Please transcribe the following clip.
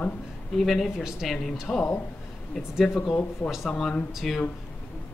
Even if you're standing tall, it's difficult for someone to